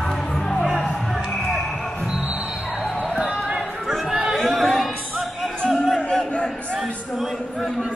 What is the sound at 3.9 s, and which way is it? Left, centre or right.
Chatter, centre.